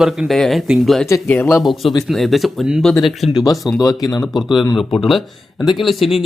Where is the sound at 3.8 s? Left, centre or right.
Left.